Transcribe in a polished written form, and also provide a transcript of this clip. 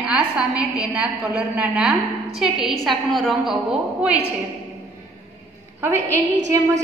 આ સામે તેના કલરના નામ છે કે એ શાકનો રંગ આવો હોય છે. હવે એની જેમ જ.